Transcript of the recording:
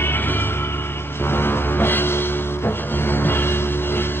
(no speech)